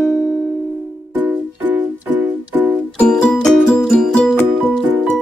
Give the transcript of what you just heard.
(no speech)